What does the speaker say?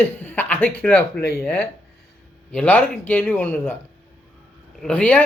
அரைக்கிறா பிள்ளைய. எல்லாருக்கும் கேள்வி ஒன்று தான். ரியா.